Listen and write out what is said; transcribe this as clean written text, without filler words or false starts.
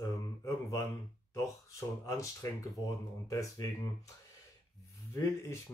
irgendwann doch schon anstrengend geworden und deswegen will ich